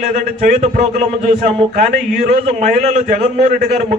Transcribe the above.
లేదంటే చేయూత ప్రోగ్రాం చూసాము. కానీ ఈ రోజు మహిళలు జగన్మోహన్ రెడ్డి గారు.